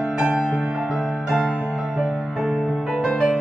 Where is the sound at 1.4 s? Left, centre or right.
Centre.